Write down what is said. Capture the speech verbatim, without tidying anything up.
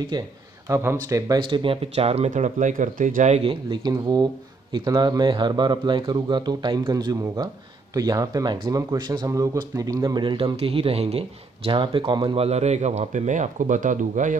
ठीक है। अब हम step by step यहाँ पे चार मेथड अप्लाई करते जाएंगे, लेकिन वो इतना मैं हर बार अप्लाई करूँगा तो टाइम कंज्यूम होगा। तो यहाँ पे मैक्सिमम क्वेश्चंस हम लोगों को splitting the middle term के ही रहेंगे। जहाँ पे कॉमन वाला रहेगा वहाँ पे मैं आपको बता दूंगा या।